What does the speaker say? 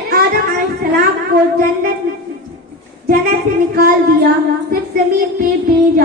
आदम अलैहिस्सलाम को जन्नत से निकाल दिया, फिर ज़मीन पे भेजा।